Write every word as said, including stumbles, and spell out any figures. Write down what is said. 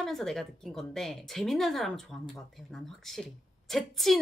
하면서 내가 느낀 건데 재밌는 사람을 좋아하는 것 같아요. 난 확실히. 재치.